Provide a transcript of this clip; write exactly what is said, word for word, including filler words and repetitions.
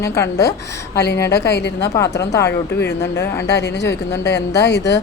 കണ്ട് അലീനയുടെ കയ്യിലിരുന്ന പാത്രം താഴോട്ട് വീഴുന്നുണ്ട്. എന്നിട്ട് അലീന ചോദിക്കുന്നുണ്ട്, എന്താ ഇത്?